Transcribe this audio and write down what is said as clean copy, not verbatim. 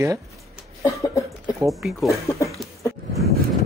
है कॉपी को।